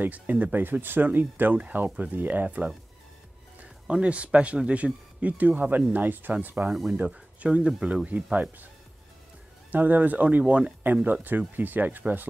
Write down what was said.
In the base, which certainly don't help with the airflow. On this special edition, you do have a nice transparent window showing the blue heatpipes. Now there is only one M.2 PCI Express.